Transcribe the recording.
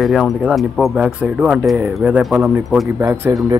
Area ఉంది కదా, Nippo back side అంటే వేదాయపాలెం నిప్పోకి బ్యాక్ సైడ్ ఉండే.